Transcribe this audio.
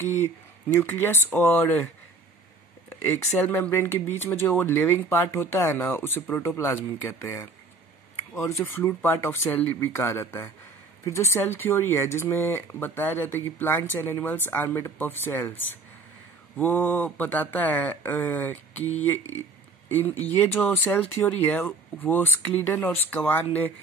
कि न्यूक्लियस और एक सेल मेम्ब्रेन के बीच में जो वो लिविंग पार्ट होता है ना, उसे प्रोटोप्लाज्म कहते हैं और उसे fluid part of cell भी कहा जाता है। फिर जो सेल थ्योरी है जिसमें बताया जाता है कि plants and animals are made up of cells, वो बताता है कि ये जो सेल थ्योरी है वो स्क्लीडन और स्कवान ने।